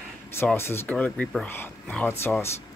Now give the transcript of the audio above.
Sauces, Garlic Reaper hot sauce.